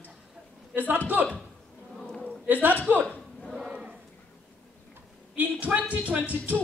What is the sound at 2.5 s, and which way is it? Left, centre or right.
Speech, right.